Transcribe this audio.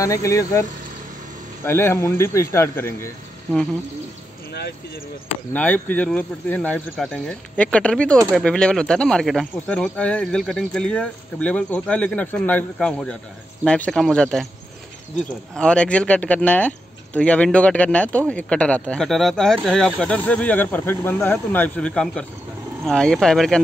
आने के लिए सर पहले हम मुंडी पे स्टार्ट करेंगे। नाइफ की जरूरत पड़ती है, नाइफ से काटेंगे। एक कटर भी तो अवेलेबल होता है ना मार्केट में? वो सर होता है, एक्सेल कटिंग के लिए अवेलेबल तो होता है, लेकिन अक्सर नाइफ से काम हो जाता है। नाइफ से काम हो जाता है। जी सर। और एक्सेल कट करना है तो या विंडो कट करना है तो एक कटर आता है। कटर आता है, चाहे आप कटर से भी अगर परफेक्ट बंदा है तो नाइफ से भी काम कर सकता है। हाँ, ये फाइबर के।